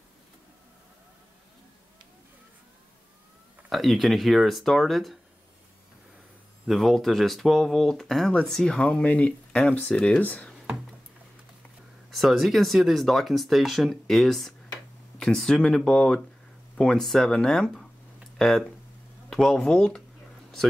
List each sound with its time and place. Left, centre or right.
3.7 s speech: centre
6.7 s speech: centre
12.1 s speech: centre
19.2 s speech: centre